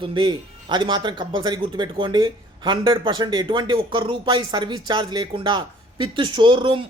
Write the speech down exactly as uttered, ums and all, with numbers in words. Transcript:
అది మాత్రం కంపల్సరీ గుర్తుపెట్టుకోండి. హండ్రెడ్ పర్సెంట్ ఎటువంటి ఒక్క రూపాయి సర్వీస్ ఛార్జ్ లేకుండా విత్ షోరూమ్.